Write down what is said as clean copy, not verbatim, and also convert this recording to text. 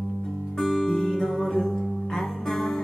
祈るあな。